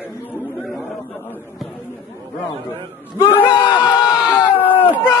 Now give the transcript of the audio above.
Brown.